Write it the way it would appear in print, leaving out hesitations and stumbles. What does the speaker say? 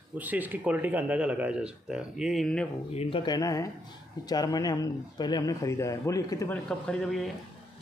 उससे इसकी क्वालिटी का अंदाज़ा लगाया जा सकता है। ये इनका कहना है कि 4 महीने हम पहले हमने ख़रीदा है। बोलिए कितने महीने कब ख़रीदा भैया ये?